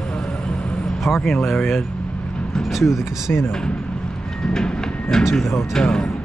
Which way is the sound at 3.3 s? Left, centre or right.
Left.